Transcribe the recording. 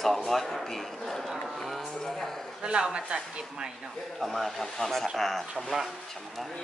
200 กว่าปี แล้วเราเอามาจัดเก็บใหม่เนาะ เอามาทำความสะอาด ชำระ ชำระ